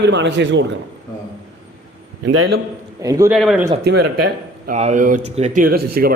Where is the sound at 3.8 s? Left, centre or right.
Right.